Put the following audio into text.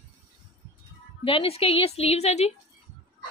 Then इसके ये sleeves हैं जी।